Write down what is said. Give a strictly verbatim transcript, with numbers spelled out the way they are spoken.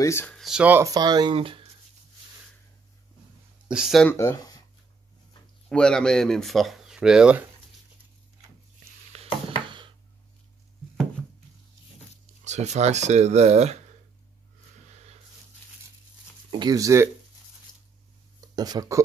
Is sort of find the centre where I'm aiming for, really. So if I say there, it gives it, if I cut